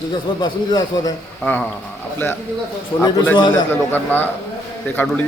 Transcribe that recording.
त्याच्यासोबत बासुंदीचा आस्वाद आहे. हां हां हां आपल्या सोने पे सुहागा. अकोला जिल्ह्यातल्या लोकांना ते खांडोळी.